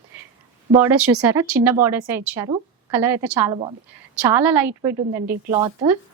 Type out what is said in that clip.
Borders చూసారా, చిన్న బార్డర్సే ఇచ్చారు. కలర్ అయితే చాలా బాగుంది. చాలా లైట్ వెయిట్ ఉందండి క్లాత్.